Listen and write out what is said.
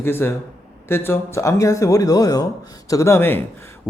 알겠어요? 됐죠? 자, 암기하세요. 머리 넣어요. 자, 그 다음에.